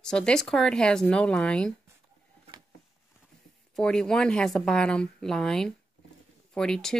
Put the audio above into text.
So this card has no line. 41 has a bottom line. 42